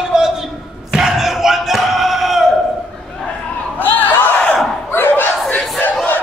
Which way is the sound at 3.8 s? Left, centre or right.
Left.